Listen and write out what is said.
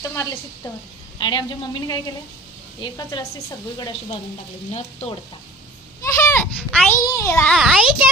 तर मारले सित्त. आणि आमच्या मम्मीने काय केलं, एकच रस्सी सगळीकडे अशी बांधून टाकली न तोडता. आई, आईच्या.